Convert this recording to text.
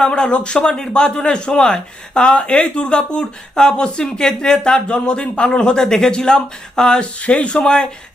আমরা লোকসভা নির্বাচনের সময় এই দুর্গাপুর পশ্চিম কেন্দ্রে তার জন্মদিন পালন হতে দেখেছিলাম। সেই সময়।